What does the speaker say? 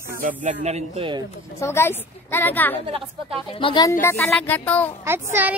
Nagba-vlog na rin to eh. So guys, talaga, maganda talaga to. At sorry.